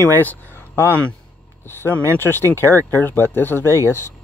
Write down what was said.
Anyways, some interesting characters, but this is Vegas.